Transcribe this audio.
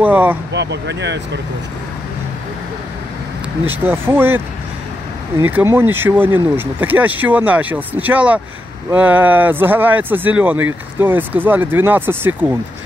Баба гоняет с картошкой. Не штрафует, никому ничего не нужно. Так я с чего начал? Сначала загорается зеленый, который сказали 12 секунд.